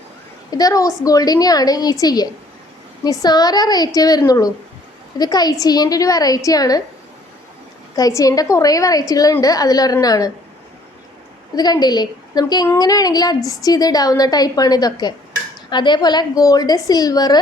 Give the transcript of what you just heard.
ഇത് റോസ് ഗോൾഡിനെയാണ് ഈ ചെയിൻ. നിസ്സാര റേറ്റേ വരുന്നുള്ളൂ. ഇത് കൈ ചെയിന്റെ ഒരു വെറൈറ്റിയാണ്. കൈ ചെയിന്റെ കുറേ വെറൈറ്റികളുണ്ട്, അതിലൊരെണ്ണമാണ് ഇത്. കണ്ടില്ലേ, നമുക്ക് എങ്ങനെ വേണമെങ്കിലും അഡ്ജസ്റ്റ് ചെയ്ത് ഇടാവുന്ന ടൈപ്പാണ് ഇതൊക്കെ. അതേപോലെ ഗോൾഡ്, സിൽവർ.